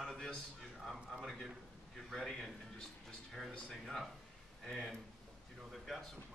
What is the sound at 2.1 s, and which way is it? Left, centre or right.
Speech, centre.